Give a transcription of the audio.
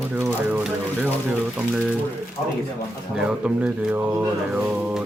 레어 레어 레어 레어 레어 덤레 레어 덤레 레어 레어.